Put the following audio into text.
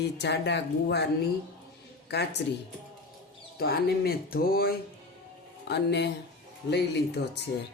જાડા ગુવારની કાચરી. તો આને મેં ધોઈ અને લઈ લીધો છે.